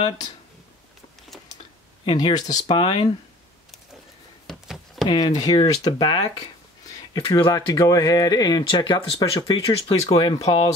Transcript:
And here's the spine. And here's the back. If you would like to go ahead and check out the special features, please go ahead and pause.